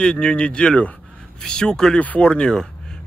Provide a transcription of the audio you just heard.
Последнюю неделю всю Калифорнию.